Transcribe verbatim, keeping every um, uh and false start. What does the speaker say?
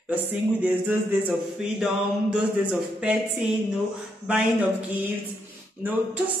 Your single days, those days of freedom, those days of petting, you know, buying of gifts, you know, just.